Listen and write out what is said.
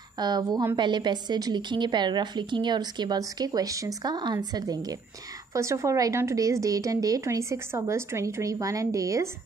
वो हम पहले पैसेज लिखेंगे, पैराग्राफ लिखेंगे और उसके बाद उसके क्वेश्चंस का आंसर देंगे। First of all, write down today's date and date, 26 August 2021 and day is